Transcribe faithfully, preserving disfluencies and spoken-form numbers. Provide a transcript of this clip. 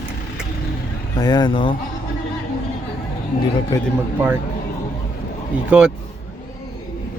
Ayan, no. Hindi pa pwede mag-park. Ikot.